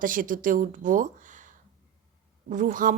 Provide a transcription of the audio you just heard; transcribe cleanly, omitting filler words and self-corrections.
সেতুতে উঠবো। রুহাম।